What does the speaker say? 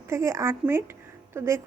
থেকে 8 মিনিট। তো দেখুন।